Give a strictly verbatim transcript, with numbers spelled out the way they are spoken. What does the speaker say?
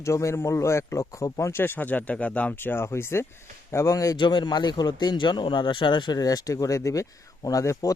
জমির মূল্য এক লক্ষ পঞ্চাশ হাজার টাকা দাম চাওয়া হয়েছে এবং এই জমির মালিক হলো তিনজন, ওনারা সরাসরি রেজিস্ট্রি করে দিবে। ওনাদের।